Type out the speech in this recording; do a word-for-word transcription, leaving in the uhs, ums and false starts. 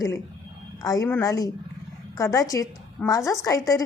दिले. आई म्हणाली, कदाचित माझाच काहीतरी.